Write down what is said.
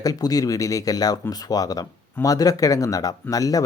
പുതിയൊരു വീഡിയോയിലേക്ക് എല്ലാവർക്കും സ്വാഗതം. മധുരക്കിഴങ്ങ് നടാം. നല്ല.